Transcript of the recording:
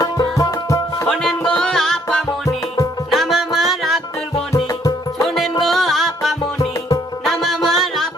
শোনেন গো আপামনি, নাম আমার আব্দুল গনি। শোনেন গো আপামনি, নাম আমার।